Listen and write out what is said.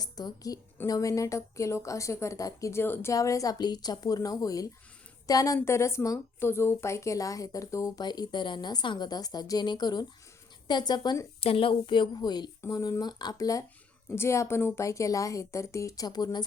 असतं की 99% लोक असे करतात की ज्यावेळेस आपली इच्छा पूर्ण होईल त्यानंतरच मग तो जो उपाय केला आहे तर तो उपाय इतरांना सांगत असतात, जेणेकरून त्याचा पण त्यांना उपयोग होईल. म्हणून मग आपला जे आपण उपाय केला आहे तर ती इच्छा पूर्ण.